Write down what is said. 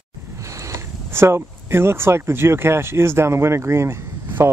So it looks like the geocache is down the Wintergreen Falls.